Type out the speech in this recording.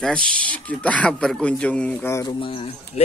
Guys, kita berkunjung ke rumah.